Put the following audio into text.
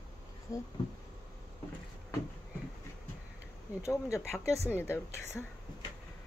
그래서 조금 이제 바뀌었습니다. 이렇게 해서.